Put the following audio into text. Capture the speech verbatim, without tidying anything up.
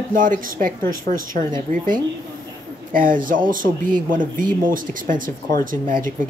Hypnotic Specter's first turn everything, as also being one of the most expensive cards in Magic the